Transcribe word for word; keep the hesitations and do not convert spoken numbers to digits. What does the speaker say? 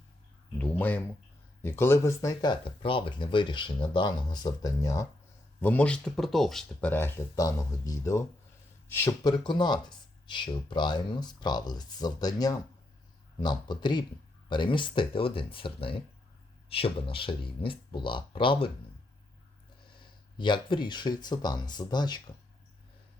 Думаємо, і коли ви знайдете правильне вирішення даного завдання, ви можете продовжити перегляд даного відео, щоб переконатись, що ви правильно справились з завданням. Нам потрібно перемістити один сірник, щоб наша рівність була правильною. Як вирішується дана задачка?